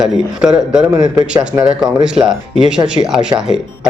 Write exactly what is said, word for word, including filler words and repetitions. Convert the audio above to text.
झाली, तर धर्मनिरपेक्ष असणाऱ्या काँग्रेसला यशाची आशा आहे.